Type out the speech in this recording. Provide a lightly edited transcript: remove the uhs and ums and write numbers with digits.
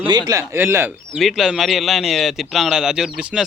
வீட்டில் இல்லை, வீட்டில் அது மாதிரி எல்லாம் என்னை திட்டுறாங்கடா, ஏதாச்சும் ஒரு பிஸ்னஸ்.